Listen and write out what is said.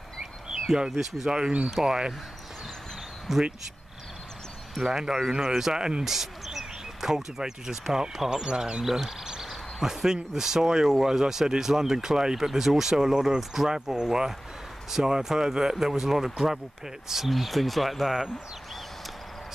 You know, this was owned by rich landowners and cultivated as parkland. I think the soil, as I said, it's London clay, but there's also a lot of gravel. So I've heard that there was a lot of gravel pits and things like that.